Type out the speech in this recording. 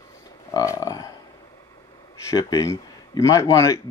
Shipping. You might want to